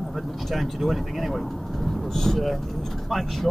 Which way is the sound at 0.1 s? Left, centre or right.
Centre.